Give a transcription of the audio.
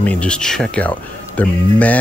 Just check out their